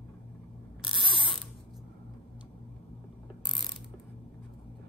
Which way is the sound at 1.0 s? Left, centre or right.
Left.